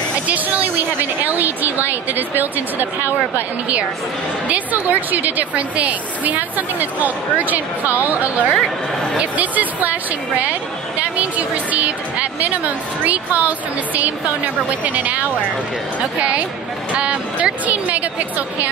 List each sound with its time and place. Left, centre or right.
0.3 s a woman's voice: right
4.5 s a woman's voice: right